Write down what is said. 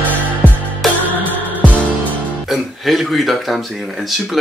Een hele goede dag, dames en heren, en super.